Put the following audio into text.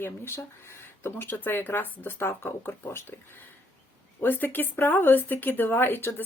Приємніше, тому що це якраз доставка Укрпоштою. Ось такі справи, ось такі дива і чудеса.